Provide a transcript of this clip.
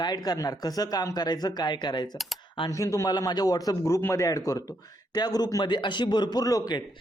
Guide करणार कसं काम करायचं, काय करायचं. आणखीन तुम्हाला माझ्या व्हॉट्सअप ग्रुपमध्ये ॲड करतो. त्या ग्रुपमध्ये अशी भरपूर लोक आहेत.